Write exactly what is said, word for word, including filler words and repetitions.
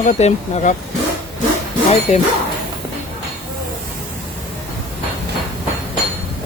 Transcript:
ก็เต็มนะครับ ให้เต็ม